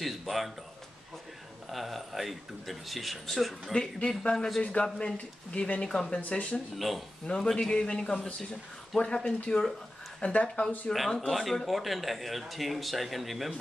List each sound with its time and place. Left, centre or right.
0.0 s speech: centre
1.7 s speech: centre
3.7 s speech: centre
6.2 s speech: left
7.2 s speech: centre
10.2 s speech: left
11.1 s speech: centre